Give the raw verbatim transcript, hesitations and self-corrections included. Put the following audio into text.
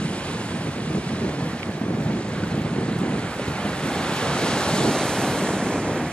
(no speech)